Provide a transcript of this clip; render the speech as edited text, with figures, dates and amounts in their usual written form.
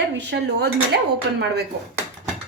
Whistle ಹೋದ್ಮೇಲೆ open ಮಾಡಬೇಕು.